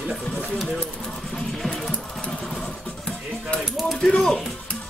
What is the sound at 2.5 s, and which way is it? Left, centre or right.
Music, left.